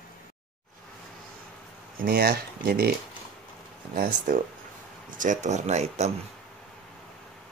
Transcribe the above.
Ini ya, jadi jelas tuh cat warna hitam.